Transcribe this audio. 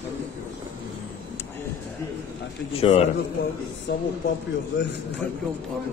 Чё? Совок попьем, да?